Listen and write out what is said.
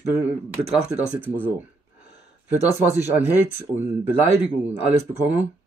Betrachte das jetzt mal so. Für das, was ich an Hate und Beleidigungen und alles bekomme,